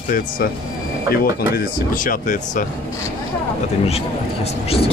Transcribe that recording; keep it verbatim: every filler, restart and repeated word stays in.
И вот он, видите, печатается. Это немножечко, если можете.